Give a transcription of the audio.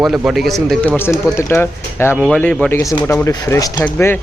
মোবাইলের body casing দেখতে পাচ্ছেন, প্রত্যেকটা মোবাইলের বডি কেসিং মোটামুটি ফ্রেশ থাকবে।